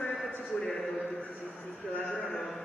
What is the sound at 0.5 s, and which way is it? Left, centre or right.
Speech, left.